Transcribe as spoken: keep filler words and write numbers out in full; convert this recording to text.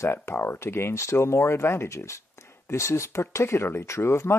That power to gain still more advantages. This is particularly true of money.